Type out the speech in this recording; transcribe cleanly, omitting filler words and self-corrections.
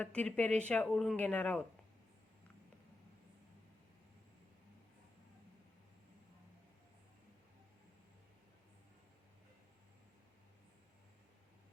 तिरप्या रेषा ओढून घेणार आहोत.